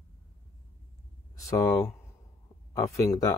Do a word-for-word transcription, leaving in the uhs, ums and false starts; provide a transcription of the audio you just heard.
So I think that.